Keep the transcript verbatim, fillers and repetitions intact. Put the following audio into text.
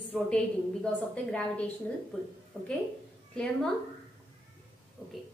Rotating because of the gravitational pull. Okay, clear ma? Okay.